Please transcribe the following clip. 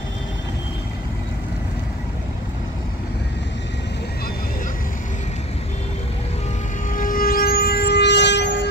(no speech)